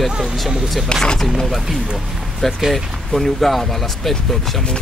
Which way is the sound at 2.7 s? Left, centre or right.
Centre.